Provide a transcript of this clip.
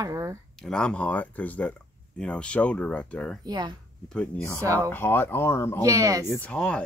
And I'm hot because that, you know, shoulder right there. Yeah. You're putting your hot arm on me. It's hot.